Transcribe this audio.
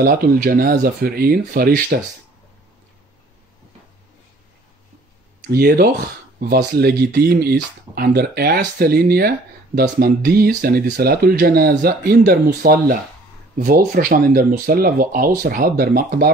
Salatul Janaza für ihn verrichtest. Jedoch, was legitim ist, an der ersten Linie, dass man dies, yani die Salatul Janaza, in der Musalla, wohlverstanden in der Musalla, wo außerhalb der Maqbara